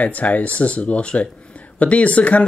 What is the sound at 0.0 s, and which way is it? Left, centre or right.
Speech, left.